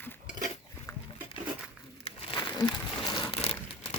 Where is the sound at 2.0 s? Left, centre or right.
Centre.